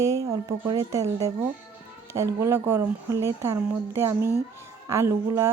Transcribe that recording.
অল্প করে তেল দেব। তেলগুলো গরম হলে তার মধ্যে আমি আলুগুলা।